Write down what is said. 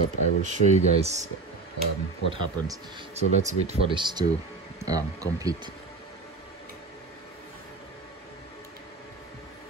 I will show you guys what happens. So let's wait for this to complete.